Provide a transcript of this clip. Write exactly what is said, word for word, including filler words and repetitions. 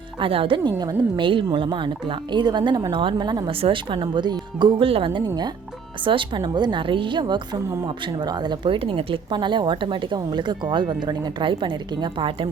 அதாவது நீங்கள் வந்து மெயில் மூலமாக அனுப்பலாம். இது வந்து நம்ம நார்மலாக நம்ம சர்ச் பண்ணும்போது, கூகுளில் வந்து நீங்கள் சர்ச் பண்ணும்போது நிறைய work from home option வரும். அதில் போயிட்டு நீங்கள் கிளிக் பண்ணாலே ஆட்டோமேட்டிக்காக உங்களுக்கு கால் வந்துடும். நீங்கள் ட்ரை பண்ணியிருக்கீங்க, பார்ட் டைம்.